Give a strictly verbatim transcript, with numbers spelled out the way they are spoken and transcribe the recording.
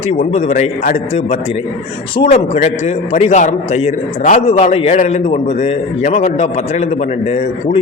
ஒன்பது வரை. அடுத்து பத்திரை. சூலம் கிழக்கு. பரிகாரம் தயிர். ராகு காலம் ஏழரைலேருந்து ஒன்பது, யமகண்டம் பத்தரைலேருந்து பன்னெண்டு. கூலி.